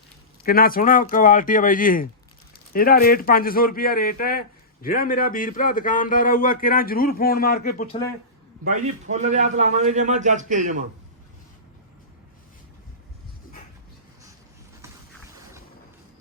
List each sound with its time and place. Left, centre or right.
0.4 s a man's voice: left
8.6 s a man's voice: right